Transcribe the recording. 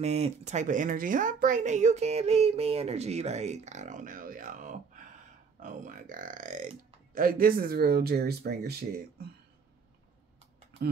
Type of energy. I'm pregnant, you can't leave me energy. Like, I don't know, y'all. Oh my God. Like, this is real Jerry Springer shit.